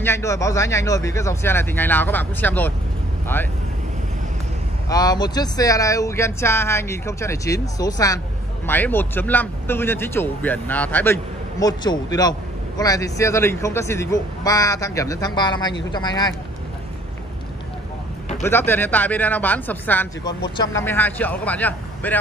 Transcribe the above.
Nhanh thôi, báo giá nhanh thôi, vì cái dòng xe này thì ngày nào các bạn cũng xem rồi. Đấy. Một chiếc xe Daewoo Gentra 2009 số sàn, máy 1.5, tư nhân chính chủ, biển Thái Bình, một chủ từ đầu. Con này thì xe gia đình không taxi dịch vụ, 3 tháng kiểm đến tháng 3 năm 2022. Với giá tiền hiện tại bên em đang bán sập sàn chỉ còn 152 triệu các bạn nhá. Bên em.